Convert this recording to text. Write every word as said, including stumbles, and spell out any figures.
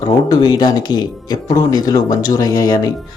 Road వేయడానికి ఎప్పుడో నిధులు మంజూరయ్యాయని.